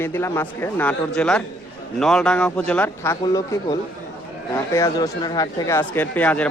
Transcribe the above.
দিলাম আজকে নাটোর জেলার নলডাঙ্গা উপজেলার ঠাকুর লক্ষ্মীকুল পেঁয়াজ রসুনের হাট থেকে আজকের পেঁয়াজের।